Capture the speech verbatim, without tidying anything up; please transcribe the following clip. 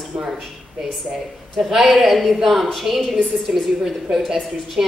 March, they say. تغير النظام, changing the system, as you heard the protesters chant.